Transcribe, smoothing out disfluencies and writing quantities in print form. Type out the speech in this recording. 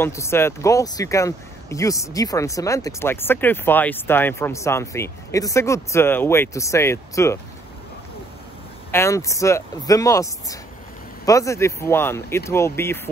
Want to set goals, you can use different semantics, like sacrifice time from something. It is a good way to say it too. And the most positive one, it will be.